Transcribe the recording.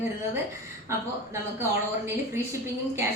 വരുന്നത്. അപ്പോൾ നമുക്ക് ഓൾ ഓവർ ഇന്ത്യയിൽ ഫ്രീ ഷിപ്പിങ്ങും ക്യാഷ്.